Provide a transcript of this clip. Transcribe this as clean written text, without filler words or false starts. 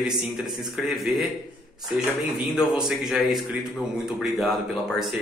Sintra de se inscrever, seja bem-vindo. A você que já é inscrito, meu muito obrigado pela parceria.